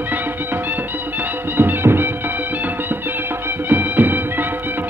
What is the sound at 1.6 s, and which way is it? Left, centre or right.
Music, right.